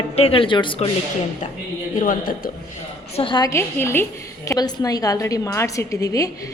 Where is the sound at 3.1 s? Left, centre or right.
Left.